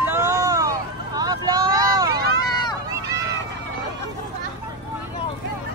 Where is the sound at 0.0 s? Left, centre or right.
Centre.